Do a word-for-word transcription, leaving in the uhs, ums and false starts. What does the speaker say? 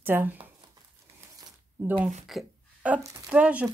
Donc, hop, je